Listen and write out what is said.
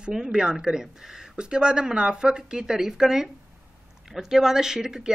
बयान करें। उसके बाद मुनाफ़िक़ की तारीफ़ करें। उसके बाद शिरक क्या।